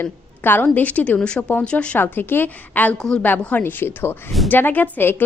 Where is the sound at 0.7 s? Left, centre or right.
Left.